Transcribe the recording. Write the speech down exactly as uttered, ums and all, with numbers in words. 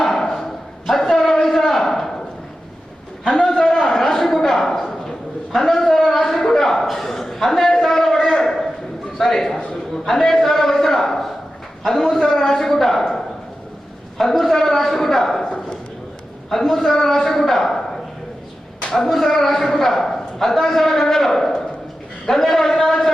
ಹತ್ತು ಸಾವಿರ ಹೊಯ್ಸಳ, ಹನ್ನೊಂದು ಸಾವಿರ ರಾಷ್ಟ್ರಕೂಟ, ಹನ್ನೊಂದು ಸಾವಿರ ರಾಷ್ಟ್ರಕೂಟ, ಹನ್ನೆರಡು ಸಾವಿರ ಒಡೆಯರ್, ಸಾರಿ, ಹನ್ನೆರಡು ಸಾವಿರ ಹೊಯ್ಸಳ, ಹದಿಮೂರು ಸಾವಿರ ರಾಷ್ಟ್ರಕೂಟ, ಹದಿಮೂರು ಸಾವಿರ ರಾಷ್ಟ್ರಕೂಟ, ಹದಿಮೂರು ಸಾವಿರ ರಾಷ್ಟ್ರಕೂಟ, ಹದಿಮೂರು ಸಾವಿರ ರಾಷ್ಟ್ರಕೂಟ, ಹದಿನಾಲ್ಕು ಸಾವಿರ ಗಂಗರು, ಗಂಗರು ಹದಿನಾಲ್ಕು.